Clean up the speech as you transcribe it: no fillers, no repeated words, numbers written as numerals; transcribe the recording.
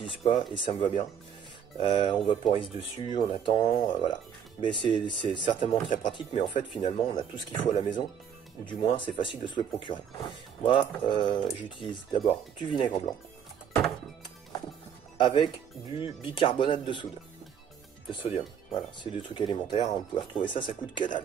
Pas et ça me va bien. On vaporise dessus, on attend, voilà. Mais c'est certainement très pratique, mais en fait finalement on a tout ce qu'il faut à la maison, ou du moins c'est facile de se le procurer. Moi, j'utilise d'abord du vinaigre blanc avec du bicarbonate de soude, de sodium. Voilà, c'est des trucs élémentaires, hein, vous pouvez retrouver ça, ça coûte que dalle.